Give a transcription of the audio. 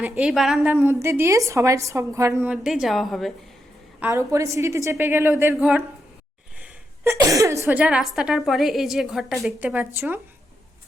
এই বারান্দার মধ্যে দিয়ে সবাই সব ঘরের মধ্যেই যাওয়া হবে। আর ওপরে সিঁড়িতে চেপে গেলে ওদের ঘর। সোজা রাস্তাটার পরে এই যে ঘরটা দেখতে পাচ্ছ।